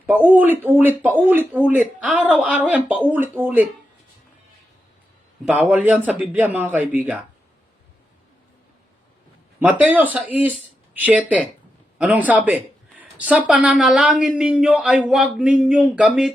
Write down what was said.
Paulit-ulit, paulit-ulit. Araw-araw yan, paulit-ulit. Bawal yan sa Biblia, mga kaibigan. Mateo 6:7. Anong sabi? Sa pananalangin ninyo ay huwag ninyong gamitin.